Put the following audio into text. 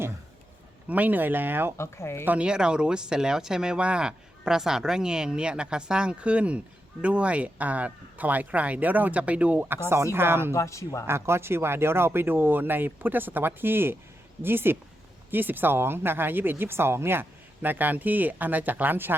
ไม่เหนื่อยแล้ว Okay. ตอนนี้เรารู้เสร็จแล้วใช่ไหมว่า ปราสาทระแงงเนี่ยนะคะสร้างขึ้นด้วยถวายใคร เดี๋ยวเราจะไปดูอักษรธรรม ก็ชีวา ก็ชีวา เดี๋ยวเราไปดูในพุทธศตวรรษที่ 20 22 นะคะ21 22 เนี่ยในการที่อาณาจักรล้านช้าง